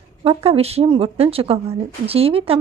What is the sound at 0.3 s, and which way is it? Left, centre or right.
A woman's voice, right.